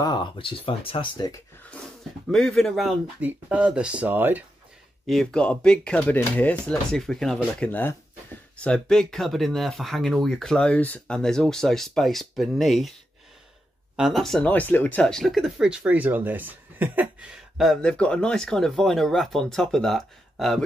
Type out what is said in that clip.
Bar, which is fantastic. Moving around the other side, you've got a big cupboard in here. So let's see if we can have a look in there. So big cupboard in there for hanging all your clothes, and there's also space beneath. And that's a nice little touch. Look at the fridge freezer on this. They've got a nice kind of vinyl wrap on top of that,